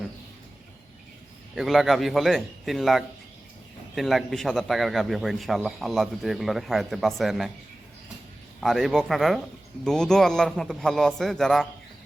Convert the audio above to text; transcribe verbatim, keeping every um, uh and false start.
এগুলা গাভী হলে তিন লাখ তিন লাখ বিশ হাজার টাকার গাভী হয় ইনশাআল্লাহ, আল্লাহ যদি এগুলোর হায়াতে বাঁচায় নেয়। আর এই বকনাটার দুধও আল্লাহর রহমতে ভালো আছে। যারা।